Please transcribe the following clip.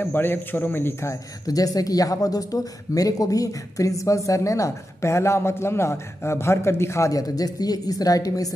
बड़े अक्षरों में लिखा है। तो जैसे कि यहाँ पर दोस्तों मेरे को भी प्रिंसिपल सर ने ना पहला मतलब ना भर कर दिखा दिया था। जैसे ये इस राइटिंग में इस